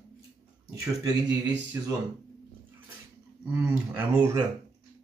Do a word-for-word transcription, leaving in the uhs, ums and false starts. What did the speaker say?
Еще впереди весь сезон. А мы уже.